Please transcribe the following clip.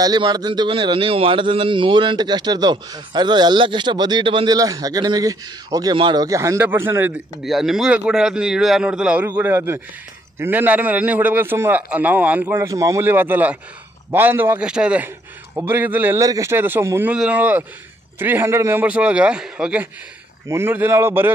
ಅಲ್ಲಿ ಮಾಡ್ತೀನಿ ತಗೊಂಡು ರನ್ನಿಂಗ್ ಮಾಡೋದ್ರಿಂದ 108 ಕಷ್ಟ ಇರ್ತಾವೆ ಆಯ್ತಾ. ಎಲ್ಲ ಕಷ್ಟ ಬದಿ ಇಟ್ಟು ಬಂದಿಲ್ಲ ಅಕಾಡೆಮಿಗೆ. ಓಕೆ ಮಾಡು. ಓಕೆ, 100% ನಿಮಗೂ ಕೂಡ ಹೇಳ್ತೀನಿ, ಇಡು ಯಾರು ನೋಡ್ತಿಲ್ಲ ಅವ್ರಿಗೂ ಕೂಡ ಹೇಳ್ತೀನಿ, Indian army running ಹೊಡಿಬೇಕು ಸುಮ್ಮ ನಾವು ಅಂದ್ಕೊಂಡಷ್ಟು ಮಾಮೂಲಿ ಮಾತಲ್ಲ. ಭಾಳ ಅಂದ್ರೆ ಭಾಳ ಕಷ್ಟ ಇದೆ, ಒಬ್ರಿಗಿದ್ದಲ್ಲಿ ಎಲ್ಲರಿಗೂ ಕಷ್ಟ ಇದೆ. ಸೊ 300 ಜನ 300 ಮೆಂಬರ್ಸ್ ಒಳಗೆ, ಓಕೆ, 300 ಜನ ಒಳಗೆ ಬರಬೇಕು.